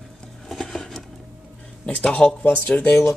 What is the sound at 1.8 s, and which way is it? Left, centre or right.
Speech, left.